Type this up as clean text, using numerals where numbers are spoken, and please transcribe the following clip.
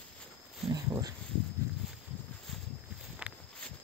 Mejor.